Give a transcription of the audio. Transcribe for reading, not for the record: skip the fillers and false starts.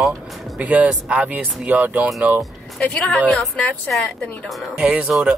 Because obviously y'all don't know. If you don't have me on Snapchat, then you don't know. Hazel the